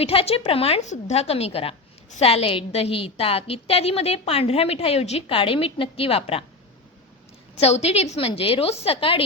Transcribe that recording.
मिठाचे प्रमाण सुद्धा कमी करा. सॅलेड, दही, ताक इत्यादीमध्ये पांढऱ्या मिठाऐवजी काळे मीठ नक्की वापरा. चौथी टिप्स म्हणजे रोज सकाळी.